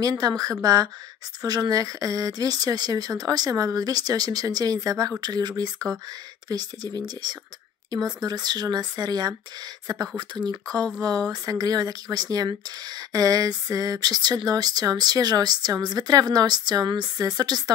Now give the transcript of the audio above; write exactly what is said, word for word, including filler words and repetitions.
Pamiętam chyba stworzonych dwieście osiemdziesiąt osiem albo dwieście osiemdziesiąt dziewięć zapachów, czyli już blisko dwieście dziewięćdziesiąt. I mocno rozszerzona seria zapachów tonikowo-sangriowych, takich właśnie z przestrzennością, świeżością, z wytrawnością, z soczystością.